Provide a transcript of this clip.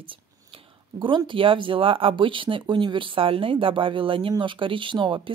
Грунт я взяла обычный универсальный, добавила немножко речного песка.